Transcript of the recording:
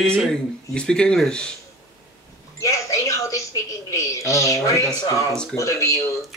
You speak English? Yes, I know how to speak English. Where are you from? That's good. Both of you.